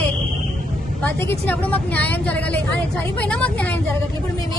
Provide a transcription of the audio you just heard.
బతికిచ్చినప్పుడు మాకు న్యాయం జరగలేదు, ఆయన చనిపోయినా మాకు న్యాయం జరగట్లేదు. ఇప్పుడు మేము.